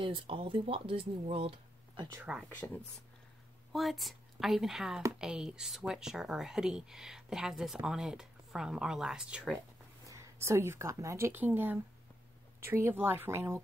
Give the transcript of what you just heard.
Is all the Walt Disney World attractions. What? I even have a sweatshirt or a hoodie that has this on it from our last trip. So you've got Magic Kingdom, Tree of Life from Animal